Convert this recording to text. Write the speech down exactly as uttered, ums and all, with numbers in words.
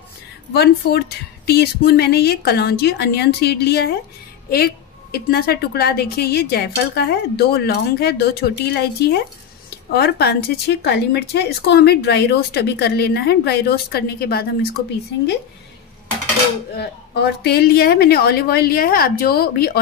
One fourth teaspoon मैंने ये कलौंजी onion seed लिया है। एक इतना सा टुकड़ा देखिए ये जायफल का है, दो लौंग है, दो छोटी इलायची है और पाँच से छः काली मिर्च है। इसको हमें ड्राई रोस्ट अभी कर लेना है। ड्राई रोस्ट करने के बाद हम इसको पीसेंगे। तो और तेल लिया है मैंने, ऑलिव ऑयल लिया है। आप जो भी।